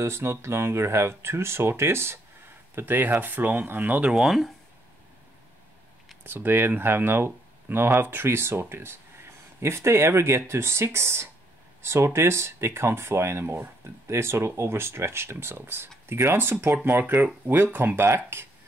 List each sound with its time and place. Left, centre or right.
0.0 s speech: right
4.1 s speech: centre
6.2 s speech: right